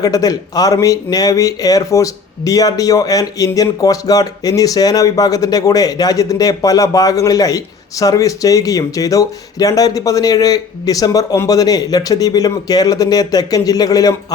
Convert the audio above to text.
ഘട്ടത്തിൽ Army, Navy, Air Force, DRDO and Indian Coast Guard എന്നീ സേനാ വിഭാഗത്തിന്റെ കൂടെ രാജ്യത്തിന്റെ പല ഭാഗങ്ങളിലായി സർവീസ് ചെയ്യുകയും ചെയ്തു. 2017 ഡിസംബർ 9-ന് ലക്ഷദ്വീപിലും കേരളത്തിന്റെ തെക്കൻ ജില്ലകളിലും.